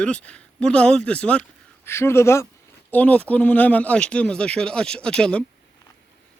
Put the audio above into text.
Burada hava filtresi var. Şurada da on off konumunu hemen açtığımızda şöyle açalım.